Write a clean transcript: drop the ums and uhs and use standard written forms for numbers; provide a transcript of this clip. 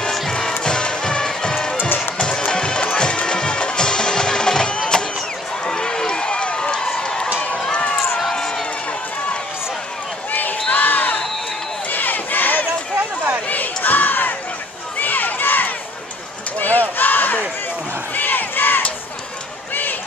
No, don't tell nobody.